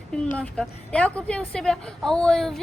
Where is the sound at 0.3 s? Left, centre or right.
Centre.